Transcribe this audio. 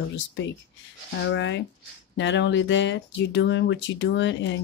to speak. All right. Not only that, you're doing what you're doing, and